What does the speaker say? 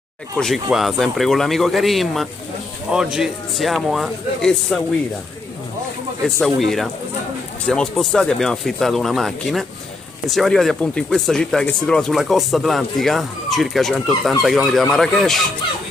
Eccoci qua, sempre con l'amico Karim. Oggi siamo a Essaouira. Essaouira. Siamo spostati, abbiamo affittato una macchina e siamo arrivati appunto in questa città che si trova sulla costa atlantica, circa 180 km da Marrakesh.